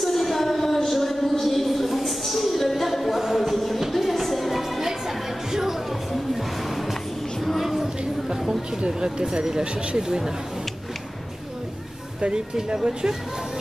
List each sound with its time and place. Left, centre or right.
0.0 s a sound: centre
3.1 s music: centre
3.4 s music: centre
7.6 s a sound: centre
9.0 s speech: right
12.7 s speech: right